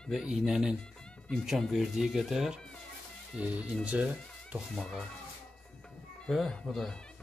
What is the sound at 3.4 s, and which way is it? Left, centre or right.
Speech, right.